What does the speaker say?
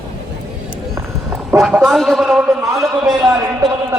14వ round 4200.